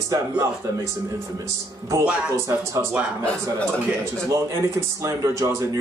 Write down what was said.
It's that mouth that makes them infamous. Bull hippos have tusks that max out at 20 inches long, and it can slam their jaws at nearly